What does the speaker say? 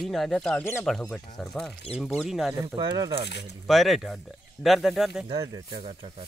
ना दे तो आगे ना बढ़ाऊ बैठे सरबा, इन बोरी ना दे। पैरा डाल दे। पैरे डाल दे, डर दे, डर दे। दे दे, चका चका।